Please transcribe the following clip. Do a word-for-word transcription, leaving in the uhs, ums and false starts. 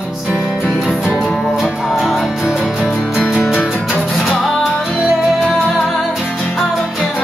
Before I go. Scarlet, I don't care.